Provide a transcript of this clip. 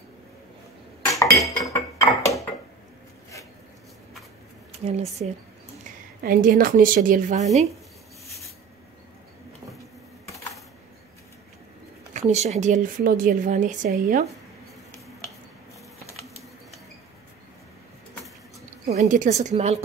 يلا سير. عندي هنا خنيشه ديال vanille، خنيشه ديال ال flan ديال vanille حتى هي، وعندي 3 المعالق.